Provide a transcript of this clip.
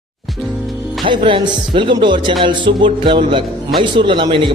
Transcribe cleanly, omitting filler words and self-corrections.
Hi friends, welcome to our channel super travel blog. மைசூரில் நம்ம இன்றைக்கி